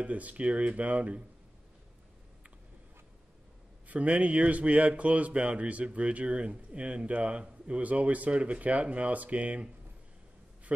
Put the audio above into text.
The ski area boundary. For many years we had closed boundaries at Bridger, and it was always sort of a cat and mouse game. For